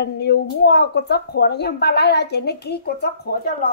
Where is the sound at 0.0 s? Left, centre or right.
Left.